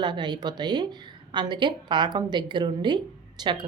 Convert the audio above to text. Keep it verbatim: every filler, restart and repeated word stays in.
లాగా అయిపోతాయి. అందుకే పాకం దగ్గరుండి చక్కగా.